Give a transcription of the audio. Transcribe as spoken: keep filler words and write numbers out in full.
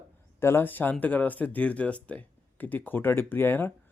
त्याला शांत करत असते, धीर देत असते. किती खोटारडी प्रिया आहे ना.